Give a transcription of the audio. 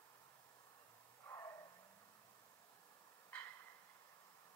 (no speech)